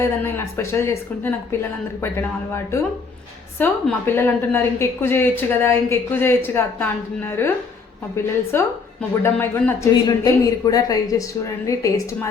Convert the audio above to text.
ఏదన్నా ఇలా స్పెషల్ చేసుకుంటే నాకు పిల్లలందరికీ పెట్టడం అలవాటు. సో మా పిల్లలు అంటున్నారు ఇంకెక్కువ చేయొచ్చు కదా, ఇంకెక్కువ చేయొచ్చు కదా అత్త అంటున్నారు మా పిల్లలు. సో మా బుడ్డమ్మాయి కూడా నచ్చి వీలుంటే మీరు కూడా ట్రై చేసి చూడండి. టేస్ట్.